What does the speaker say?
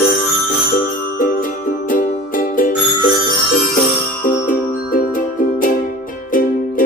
(no speech)